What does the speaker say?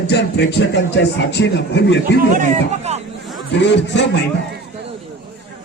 सज्जन प्रेक्षकांच्या साक्षीनं भव्य दिव्य मैदान, दूरचं मैदान.